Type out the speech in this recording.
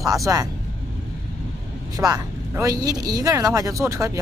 划算，是吧？如果一个人的话，就坐车比较。